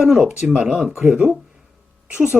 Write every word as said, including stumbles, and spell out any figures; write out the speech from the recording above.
없지만은 그래도 추석.